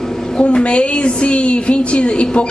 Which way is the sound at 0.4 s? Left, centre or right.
Left.